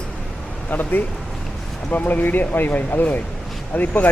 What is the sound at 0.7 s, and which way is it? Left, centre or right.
Speech, left.